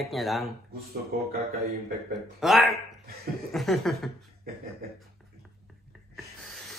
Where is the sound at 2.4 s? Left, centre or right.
Centre.